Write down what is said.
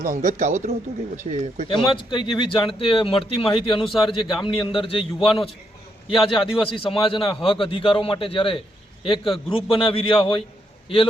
અંગત કાવતરું હતું કે પછી કોઈ? એમાં જ કંઈક એવી જાણતી મળતી માહિતી અનુસાર જે ગામની અંદર જે યુવાનો છે એ આજે આદિવાસી સમાજના હક અધિકારો માટે જ્યારે એક ગ્રુપ બનાવી રહ્યા હોય એ.